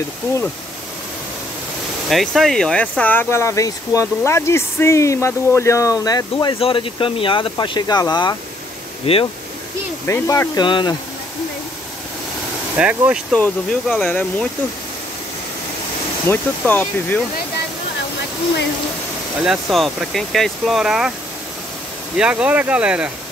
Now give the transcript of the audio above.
Pula. É isso aí, ó. Essa água ela vem escoando lá de cima do olhão, né? 2 horas de caminhada para chegar lá, viu? Bem bacana. É gostoso, viu, galera? É muito, muito top, viu? Olha só, para quem quer explorar. E agora, galera,